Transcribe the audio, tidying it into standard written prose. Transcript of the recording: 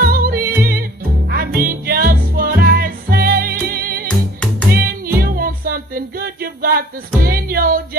It. I mean just what I say. When you want something good, you've got to spend your